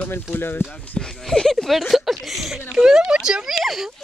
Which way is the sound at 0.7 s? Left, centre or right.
Centre.